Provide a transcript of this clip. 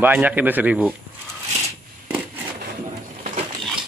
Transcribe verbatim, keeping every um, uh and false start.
Banyak itu seribu.